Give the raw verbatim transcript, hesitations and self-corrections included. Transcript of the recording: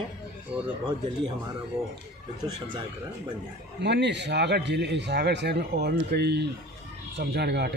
और बहुत जल्दी हमारा वो विद्युत शवदाह गृह बन जाएगा। माननीय, सागर जिले, सागर शहर में और भी कई शमशान घाट।